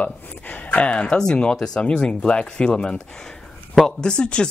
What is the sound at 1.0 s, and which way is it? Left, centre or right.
Speech, centre.